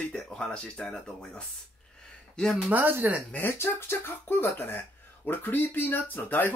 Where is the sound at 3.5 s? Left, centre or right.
Left.